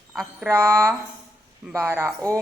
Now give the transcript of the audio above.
11, 12. ओम.